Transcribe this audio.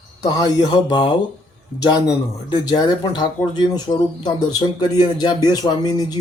તહાં યહ ભાવ જાનનો. એટલે જ્યારે પણ ઠાકોરજીનું સ્વરૂપના દર્શન કરીએ અને જ્યાં બે સ્વામિનીજી.